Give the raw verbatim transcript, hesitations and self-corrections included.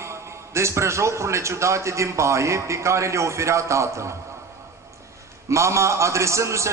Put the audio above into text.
despre jocurile ciudate din baie pe care le oferea tatăl. Mama, adresându-se